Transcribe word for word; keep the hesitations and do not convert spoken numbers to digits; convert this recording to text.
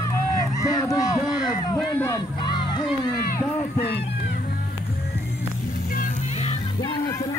Gonna be Gunner, Wyndham, and Dalton. Guys,